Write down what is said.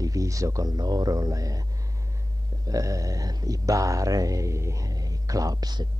Condiviso con loro i bar, i clubs.